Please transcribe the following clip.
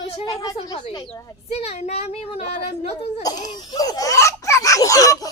সেরা ফসল করে। চিনাই না আমি মনে হয় আমি নতুন জানি।